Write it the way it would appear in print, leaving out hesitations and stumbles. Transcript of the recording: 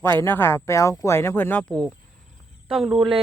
ไว้เนาะค่ะ ไปเอากล้วยนะเพิ่นมาปลูก ต้องดูแล